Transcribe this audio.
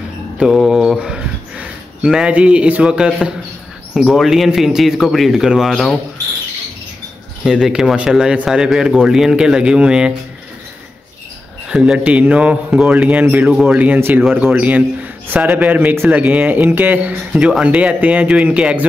तो मैं जी इस वक्त गोल्डियन फिंचीज़ को ब्रीड करवा रहा हूँ। ये देखिए माशाल्लाह ये सारे पेड़ गोल्डियन के लगे हुए हैं। Lutino Gouldian, blue Gouldian, silver Gouldian, सारे पेड़ मिक्स लगे हैं। इनके जो अंडे आते हैं, जो इनके एग्स।